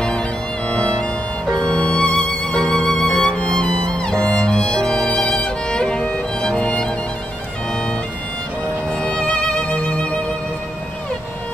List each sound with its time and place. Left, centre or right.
0.0 s music: centre
6.6 s music: centre
8.9 s music: centre
9.3 s music: centre